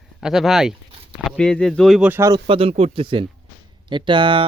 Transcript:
আচ্ছা ভাই, আপনি এই যে জৈব সার উৎপাদন করতেছেন, এটা